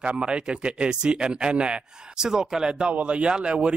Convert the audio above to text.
Maraykanka ee CNN. Sidoo kale, daawadayaal.